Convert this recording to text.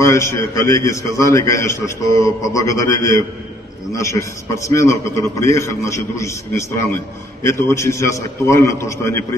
Коллеги сказали, конечно, что поблагодарили наших спортсменов, которые приехали в наши дружественные страны. Это очень сейчас актуально, то, что они приехали.